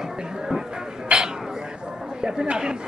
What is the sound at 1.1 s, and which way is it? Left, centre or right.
Speech, right.